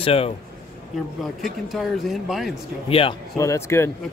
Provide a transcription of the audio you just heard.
So they're kicking tires and buying stuff. Yeah, well, that's good.